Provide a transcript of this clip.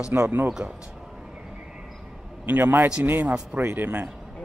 Not know God. In your mighty name I've prayed, amen.